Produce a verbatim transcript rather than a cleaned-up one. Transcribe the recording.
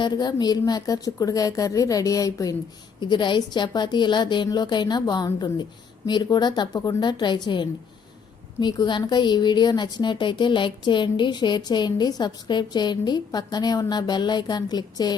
Meal maker చిక్కుడుకాయ curry ready అయిపోయింది. ఇది రైస్, చపాతీ ఇలా దేనిలోకైనా బాగుంటుంది. మీరు కూడా తప్పకుండా ట్రై చేయండి. మీకు కనుక ఈ వీడియో నచ్చినట్టయితే లైక్ చేయండి, షేర్ చేయండి, సబ్స్క్రైబ్ చేయండి. పక్కనే ఉన్న bell icon click చేయండి.